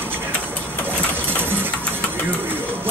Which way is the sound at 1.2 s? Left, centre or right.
Right.